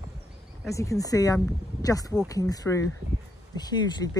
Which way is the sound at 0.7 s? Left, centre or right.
Centre.